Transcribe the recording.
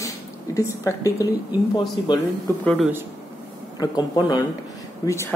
It is practically impossible to produce a component which